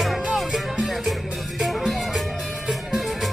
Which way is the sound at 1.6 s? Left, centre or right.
Centre.